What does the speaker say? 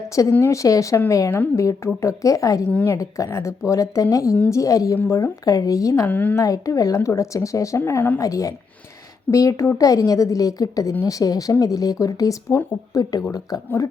തുടച്ചതിന് ശേഷം വേണം ബീട്രൂട്ടൊക്കെ അരിഞ്ഞെടുക്കാൻ. അതുപോലെ തന്നെ ഇഞ്ചി അരിയുമ്പോഴും കഴുകി നന്നായിട്ട് വെള്ളം തുടച്ചതിന് ശേഷം വേണം അരിയാൻ. ബീട്രൂട്ട് അരിഞ്ഞത് ഇതിലേക്ക് ഇട്ടതിന് ശേഷം ഇതിലേക്ക് ഒരു ടീസ്പൂൺ ഉപ്പിട്ട് കൊടുക്കാം. ഒരു